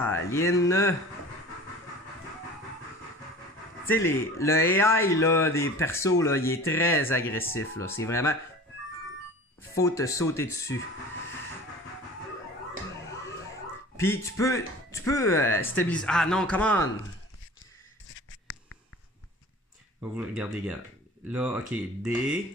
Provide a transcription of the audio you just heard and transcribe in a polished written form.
Câline. Tu sais, le AI là, des persos, là, il est très agressif. Là. C'est vraiment... Faut te sauter dessus. Puis tu peux stabiliser. Ah non, come on! Vous regardez, gars. Là, ok, D.